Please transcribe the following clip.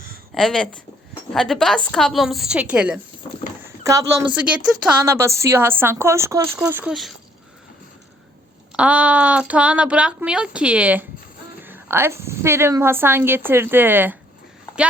Evet. Hadi bas, kablomuzu çekelim. Kablomuzu getir, Tuana basıyor Hasan. Koş koş koş koş. Aa, Tuana bırakmıyor ki. Aferin, Hasan getirdi. Gel.